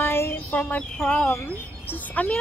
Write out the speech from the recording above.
My prom. Just, I mean,